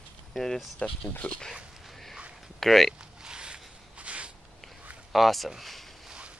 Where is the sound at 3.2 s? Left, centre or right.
Centre.